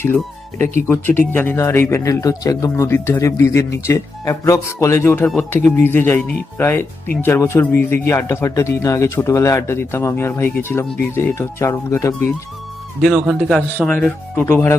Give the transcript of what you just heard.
ছিল। এটা কি করছে ঠিক জানি না। আর এই প্যান্ডেলটা হচ্ছে একদম নদীর ধারে, ব্রিজের নিচে। অ্যাপ্রক্স কলেজে ওঠার পর থেকে ব্রিজে যাইনি, প্রায় 3-4 বছর ব্রিজে গিয়ে আড্ডা ফাড্ডা দিই না। আগে ছোটবেলায় আড্ডা দিতাম, আমি আর ভাই গেছিলাম ব্রিজে। এটা হচ্ছে আড়ংঘাটা ব্রিজ। দেন ওখান থেকে আসার সময় একটা টোটো ভাড়া।